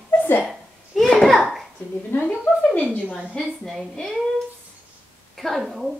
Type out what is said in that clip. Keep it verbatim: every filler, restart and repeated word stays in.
Is it? Yeah, look. Didn't even know there was a ninja one. His name is... Tunnel.